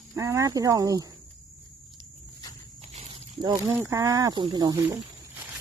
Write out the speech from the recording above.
มามาพี่น้องนี่ ดอกหนึ่งค่ะพุ่นพี่น้องเห็นบ่